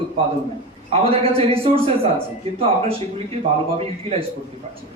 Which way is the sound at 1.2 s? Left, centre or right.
Right.